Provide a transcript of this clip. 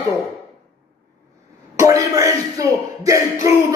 Con il maestro del crudo.